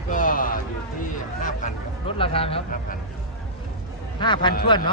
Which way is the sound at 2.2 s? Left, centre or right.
Centre.